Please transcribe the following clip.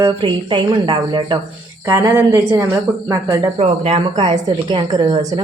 Free time ഉണ്ടാവില്ല കേട്ടോ. കാരണം അതെന്താ വെച്ചാൽ നമ്മളെ മക്കളുടെ പ്രോഗ്രാമൊക്കെ ആയ സ്ഥിതിക്ക് ഞങ്ങൾക്ക് റിഹേഴ്സലും.